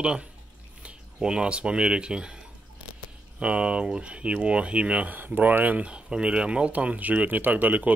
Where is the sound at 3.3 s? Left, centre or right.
Right.